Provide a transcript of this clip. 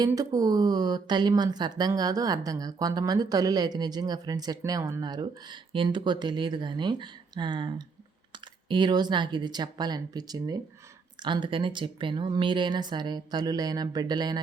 ఎందుకు తల్లి మనసు అర్థం కాదు, అర్థం కాదు. కొంతమంది తల్లులు అయితే నిజంగా ఫ్రెండ్స్ ఎట్నే ఉన్నారు, ఎందుకో తెలియదు. కానీ ఈరోజు నాకు ఇది చెప్పాలనిపించింది, అందుకని చెప్పాను. మీరైనా సరే తల్లులైనా బిడ్డలైనా.